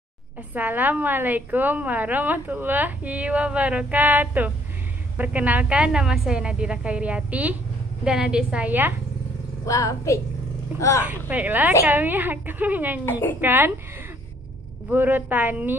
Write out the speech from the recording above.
Assalamualaikum warahmatullahi wabarakatuh. Perkenalkan, nama saya Nadira Khairiati dan adik saya Wafi. Baiklah, kami akan menyanyikan Buruh Tani.